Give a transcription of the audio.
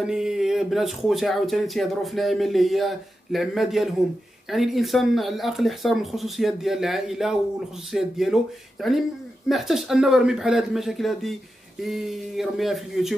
بنات خوتها عاوتاني تيهضروا في نعيمه اللي هي العمه ديالهم. يعني الإنسان على الأقل يحترم الخصوصيات ديال العائلة والخصوصيات ديالو، يعني ما يحتاجش انه يرمي بحال هاد المشاكل هادي يرميها في اليوتيوب.